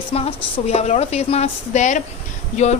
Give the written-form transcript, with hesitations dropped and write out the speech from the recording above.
Masks. So we have a lot of face masks there. Here.